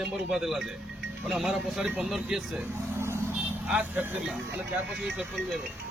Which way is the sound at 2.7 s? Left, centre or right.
Right.